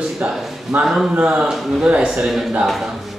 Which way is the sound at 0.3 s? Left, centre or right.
Centre.